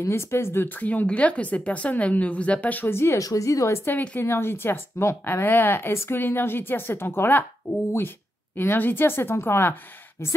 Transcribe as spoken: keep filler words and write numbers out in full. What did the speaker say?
Une espèce de triangulaire que cette personne, elle ne vous a pas choisi, elle a choisi de rester avec l'énergie tierce. Bon, ah ben, est-ce que l'énergie tierce est encore là? Oui, l'énergie tierce est encore là. Mais